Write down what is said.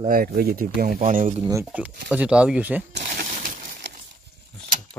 Light વહી ગઈ હતી, હું પાણી વગર પછી તો આવી ગયું છે.